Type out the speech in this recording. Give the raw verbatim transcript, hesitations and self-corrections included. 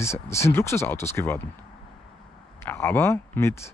Das sind Luxusautos geworden. Aber mit